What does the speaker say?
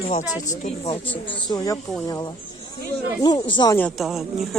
20, 120. Все, я поняла. Ну, занято. Не.